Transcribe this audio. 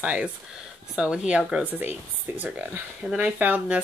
Size. So when he outgrows his 8s, these are good. And then I found this.